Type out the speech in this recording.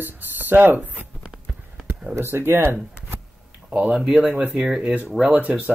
South. Notice again, all I'm dealing with here is relative